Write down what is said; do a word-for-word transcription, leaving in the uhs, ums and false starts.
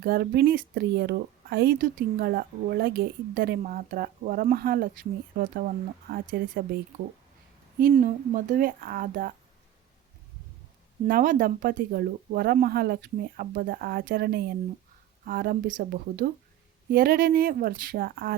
ಗರ್ಭಿಣಿ ಸ್ತ್ರೀಯರು ಐದು ತಿಂಗಳ ಒಳಗೆ ಇದ್ದರೆ ಮಾತ್ರ ವರಮಹಾಲಕ್ಷ್ಮಿ ವ್ರತವನ್ನು ಆಚರಿಸಬೇಕು. ಇನ್ನು ಮದುವೆ ಆದ ನವ ದಂಪತಿಗಳು ವರಮಹಾಲಕ್ಷ್ಮಿ ಹಬ್ಬದ ಆಚರಣೆಯನ್ನು ಆರಂಭಿಸಬಹುದು. ಎರಡನೇ ವರ್ಷ.